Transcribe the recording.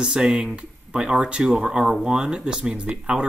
Is saying by R2 over R1, this means the outer